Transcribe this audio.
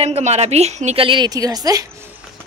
Time का मारा भी निकल ही रही थी घर से।